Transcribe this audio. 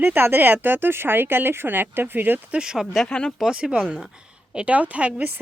তাদের এত এত শাড়ি কালেকশন, একটা ভিডিওতে তো সব দেখানো পসিবল না। এটাও থাকবে।